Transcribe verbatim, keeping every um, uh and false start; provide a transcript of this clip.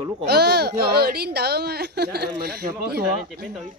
Ờ ờ đi đâu mà. Mình chưa có thua.